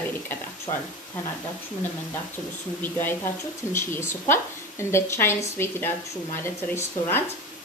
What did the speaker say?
ይቀጣችኋል። ተናዳችሁ ምንም እንዳትሉ። እሱን ቪዲዮ አይታችሁ ትንሽዬ ስኳር እንደ Chinese ቤት ሄዳችሁ ማለት ሬስቶራንት።